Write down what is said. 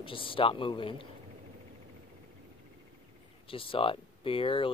Just stopped moving. Just saw it barely.